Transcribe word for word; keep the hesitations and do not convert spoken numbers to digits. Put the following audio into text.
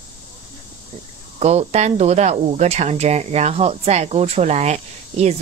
钩单独的五个长针，然后再钩出来一组。